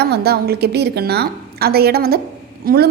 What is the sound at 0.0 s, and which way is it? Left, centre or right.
A woman's voice, right.